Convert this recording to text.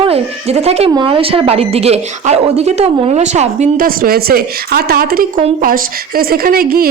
করে যেতে থাকে মোনালিসার বাড়ির দিকে। আর ওদিকে তো মোনালিসা বিন্দাস রয়েছে। আর তাড়াতাড়ি কম্পাস সেখানে গিয়ে।